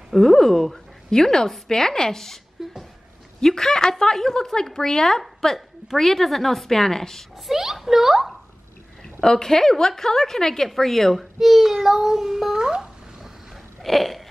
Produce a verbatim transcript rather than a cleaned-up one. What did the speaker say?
Ooh, you know Spanish. You kind I thought you looked like Bria, but Bria doesn't know Spanish. Sí, no. Okay, what color can I get for you? Loma. Eh,